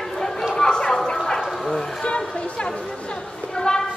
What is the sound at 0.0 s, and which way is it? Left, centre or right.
Chatter, centre.